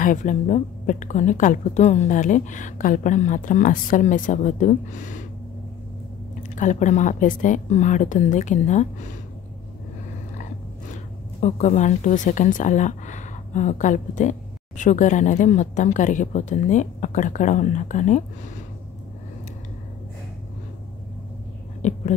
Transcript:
High ఫ్లేమ్లో పెట్టుకొని కలుపుతూ ఉండాలి. కలపడం మాత్రం అస్సలు మిస్ అవ్వద్దు. కలపడం ఆపేస్తే మాడుతుంది కింద. ఒక 1-2 సెకండ్స్ అలా కలిపితే షుగర్ అనేది మొత్తం కరిగిపోతుంది అక్కడక్కడ ఉన్నా కానీ. ఇప్పుడు